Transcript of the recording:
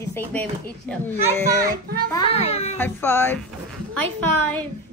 You say baby Isha. Yeah. High five. High five. High five.